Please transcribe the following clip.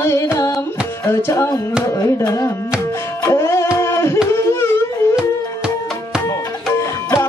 Đam ở trong lỗi đam.